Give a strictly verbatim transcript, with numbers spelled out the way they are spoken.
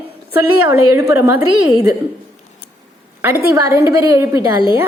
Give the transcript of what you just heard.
சொல்லி அவளை எழுப்புற மாதிரி இது. அடுத்து இவ ரெண்டு பேரும் எழுப்பிட்டா இல்லையா?